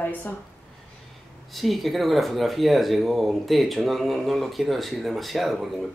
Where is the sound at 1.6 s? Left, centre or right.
Centre.